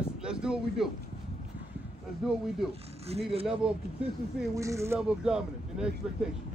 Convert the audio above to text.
Let's do what we do. Let's do what we do. We need a level of consistency and we need a level of dominance and expectation.